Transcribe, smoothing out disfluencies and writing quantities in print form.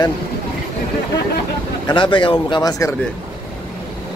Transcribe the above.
Kenapa nggak mau buka masker dia?